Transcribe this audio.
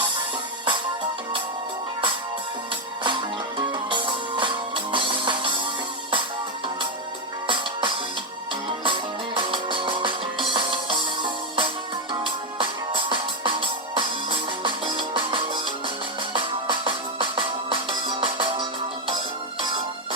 (no speech)